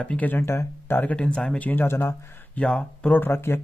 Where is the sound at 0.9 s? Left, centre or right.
Left.